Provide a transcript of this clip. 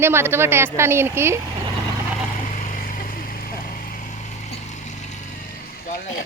నేను మొదటి ఓటు వేస్తాను ఈయనకి.